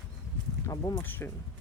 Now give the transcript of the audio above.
Або машину.